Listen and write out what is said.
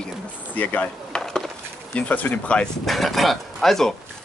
Das ist sehr geil. Jedenfalls für den Preis. Also,